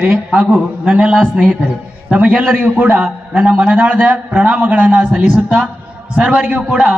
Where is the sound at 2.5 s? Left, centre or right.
Right.